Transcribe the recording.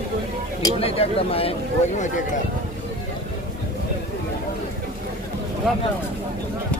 नहीं टेकड़ा मैं वही टेकड़ा।